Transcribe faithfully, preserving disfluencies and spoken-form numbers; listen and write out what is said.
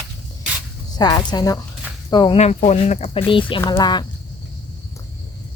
สาดใส่เนาะโต่งน้ำฝนแล้วก็พอดีสิเอามาล้าง